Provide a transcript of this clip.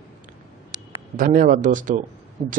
धन्यवाद दोस्तों।